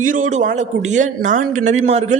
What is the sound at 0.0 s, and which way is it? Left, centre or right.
Speech, right.